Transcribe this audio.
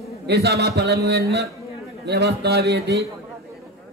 ඒ නිසා මා පළමුවෙන්ම මේ අවස්ථාවේදී.